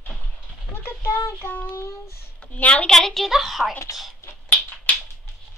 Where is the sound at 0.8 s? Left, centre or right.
Left.